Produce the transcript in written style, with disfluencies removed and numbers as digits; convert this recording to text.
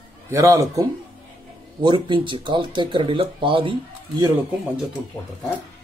இறாலுக்கும் ஒரு பிஞ்சு கால் தேக்கரண்டியில் பாதி ஈரலுக்கும் மஞ்சத்தூள் போட்டிருக்கேன்.